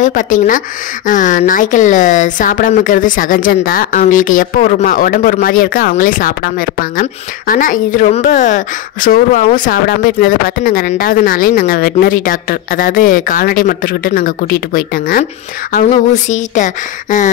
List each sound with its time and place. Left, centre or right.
0.0 s speech: left